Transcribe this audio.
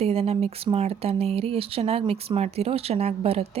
ಇದನ್ನು ಮಿಕ್ಸ್ ಮಾಡ್ತಾನೆ ಇರಿ. ಎಷ್ಟು ಚೆನ್ನಾಗಿ ಮಿಕ್ಸ್ ಮಾಡ್ತೀರೋ ಅಷ್ಟು ಚೆನ್ನಾಗಿ ಬರುತ್ತೆ.